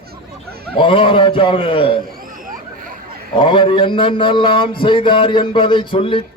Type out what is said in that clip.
மகாராஜாவே, அவர் என்னென்னலாம் செய்தார் என்பதை சொல்லி.